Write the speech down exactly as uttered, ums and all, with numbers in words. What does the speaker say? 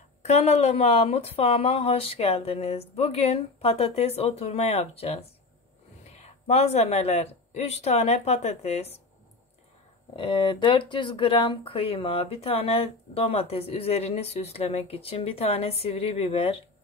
Kanalıma, mutfağıma hoş geldiniz. Bugün patates oturma yapacağız. Malzemeler: üç tane patates, dört yüz gram kıyma, bir tane domates üzerini süslemek için, bir tane sivri biber.